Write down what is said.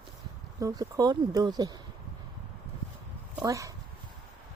ดูสิคนดูสิ โอ้ย